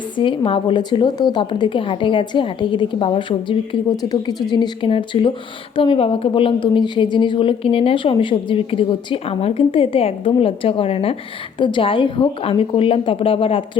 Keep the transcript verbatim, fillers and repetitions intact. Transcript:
এসেছি, মা বলেছিল। তো তারপর দেখি হাটে গেছে, হাটে গিয়ে দেখি বাবা সবজি বিক্রি করছে, তো কিছু জিনিস কেনার ছিল। তো আমি বাবাকে বললাম তুমি সেই জিনিসগুলো কিনে নিয়ে আসো, আমি সবজি বিক্রি করছি। আমার কিন্তু এতে একদম লজ্জা করে না। তো যাই হোক আমি করলাম। তারপরে আবার রাত্রে।